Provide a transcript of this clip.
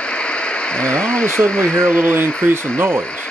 And all of a sudden we hear a little increase in noise.